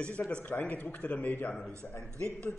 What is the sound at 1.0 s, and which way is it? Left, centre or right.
Speech, left.